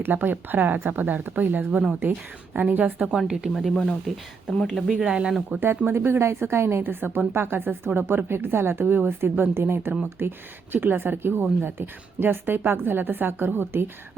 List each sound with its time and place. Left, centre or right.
0.0 s a woman's voice: right
3.1 s speech: centre
5.0 s speech: centre
5.5 s a woman's voice: right